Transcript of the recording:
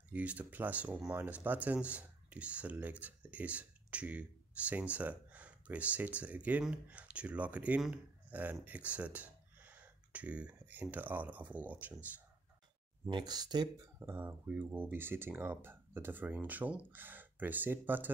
Use the plus or minus buttons to select the S2 sensor. Press set again to lock it in and exit to enter out of all options. Next step, we will be setting up the differential. Press set button.